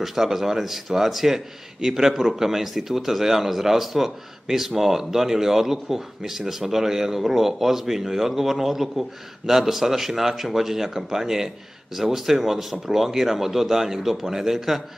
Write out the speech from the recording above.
Štaba za vanredne situacije i preporukama Instituta za javno zdravstvo, mi smo donijeli odluku, mislim da smo donijeli jednu vrlo ozbiljnu i odgovornu odluku, da dosadašnji način vođenja kampanje zaustavimo, odnosno prolongiramo do daljnjeg, do ponedeljka.